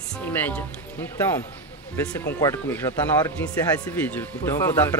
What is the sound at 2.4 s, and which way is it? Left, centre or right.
Speech, centre.